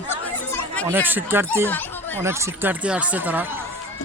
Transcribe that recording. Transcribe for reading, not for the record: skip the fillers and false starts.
অনেক শিক্ষার্থী আসছে তারা।